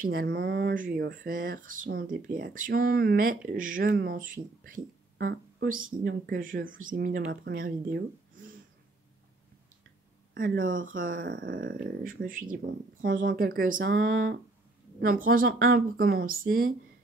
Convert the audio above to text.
Finalement, je lui ai offert son DP Action, mais je m'en suis pris un aussi, donc je vous ai mis dans ma première vidéo. Alors, je me suis dit, bon, prends-en quelques-uns. Non, prends-en un pour commencer.